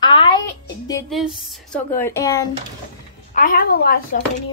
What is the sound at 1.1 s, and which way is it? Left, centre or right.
Speech, centre.